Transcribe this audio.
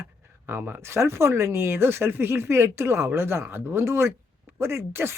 ஆமாம், செல்ஃபோனில் நீ ஏதோ செல்ஃபி கில்ஃபி எடுத்துக்கலாம், அவ்வளோதான். அது வந்து ஒரு ஜஸ்ட்.